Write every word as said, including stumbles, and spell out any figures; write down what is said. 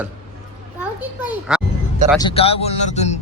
तर अक्षय, काय बोलणार तू?